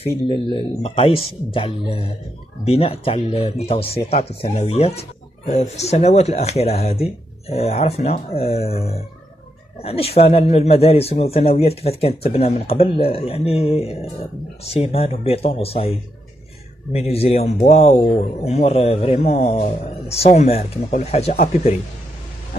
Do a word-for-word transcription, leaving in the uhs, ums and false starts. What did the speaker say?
في المقاييس نتاع البناء تاع المتوسطات والثانويات. في السنوات الأخيرة هذه عرفنا، نشفى أنا المدارس والثانويات كيف كانت تبنى من قبل، يعني ciment و béton و ça y est، menuiserie en bois وأمور vraiment sommaire كما نقولوا، حاجة à peu près.